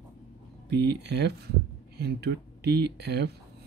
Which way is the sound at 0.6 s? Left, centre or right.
Right.